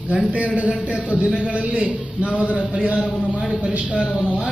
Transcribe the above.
ಗಂಟೆ 2 ಗಂಟೆ ಅಥವಾ ದಿನಗಳಲ್ಲಿ ನಾವು ಅದರ ಪರಿಹಾರವನ್ನು ಮಾಡಿ ಪರಿಷ್ಕಾರವನ್ನು ಮಾಡಿ.